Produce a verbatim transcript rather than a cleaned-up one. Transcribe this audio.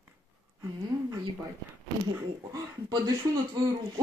М-м, ебать. Подышу на твою руку.